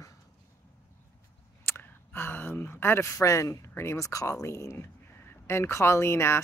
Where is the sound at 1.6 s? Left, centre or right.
Left.